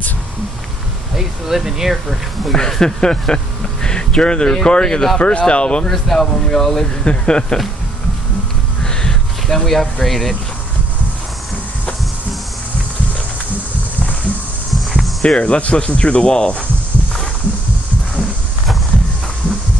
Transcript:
I used to live in here for a couple years. During the recording of the first album. The first album, we all lived in here. Then we upgraded. Here, let's listen through the wall.